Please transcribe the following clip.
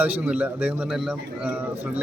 ആവശ്യമൊന്നുമില്ല. അദ്ദേഹം തന്നെ എല്ലാം ഫ്രണ്ടിൽ.